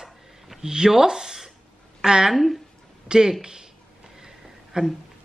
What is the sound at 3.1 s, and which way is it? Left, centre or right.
Speech, centre.